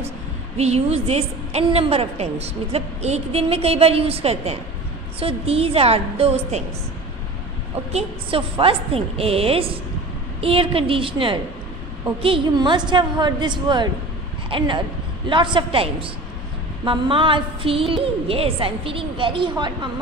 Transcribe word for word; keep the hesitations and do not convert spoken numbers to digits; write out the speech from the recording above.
We use this n number of times, मतलब एक दिन में कई बार use करते हैं. So these are those things. Okay, so first thing is air conditioner. Okay, you must have heard this word and uh, lots of times. Mama, I feel, yes, I'm feeling very hot, Mama.